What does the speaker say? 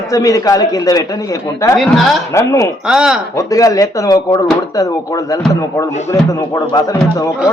మంచం మీద కాలు కింద పెట్టని లేకుండా నిన్న? నన్ను పొద్దుగా లేత్తను ఓ కోడలు, ఉడుతుంది ఓ కోడలు, దళితను ఓ కోడలు, ముగ్గులేత్తను ఓ కోడలు, బాసన ఎత్తను ఓ కోడలు.